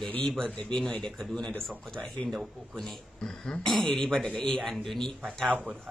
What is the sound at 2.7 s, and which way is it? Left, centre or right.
Speech, centre.